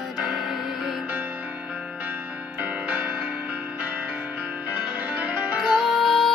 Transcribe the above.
Go.